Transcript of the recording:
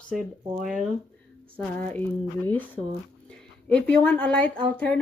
Seed oil sa English. So, if you want a light alternative